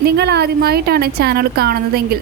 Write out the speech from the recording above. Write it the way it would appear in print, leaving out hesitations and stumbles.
നിങ്ങൾ ആദ്യമായിട്ടാണ് ചാനൽ കാണുന്നതെങ്കിൽ